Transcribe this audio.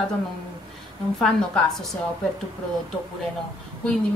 Non fanno caso se ho aperto il prodotto oppure no. Quindi.